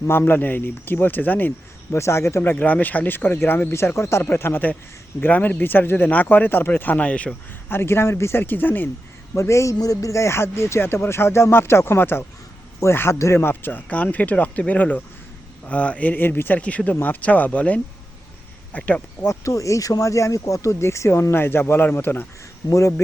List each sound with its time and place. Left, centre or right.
0.1 s speech: left
1.9 s speech: left
2.4 s speech: left
7.7 s speech: left
9.3 s speech: left
13.4 s speech: left
16.6 s speech: centre
19.2 s speech: left
22.7 s speech: left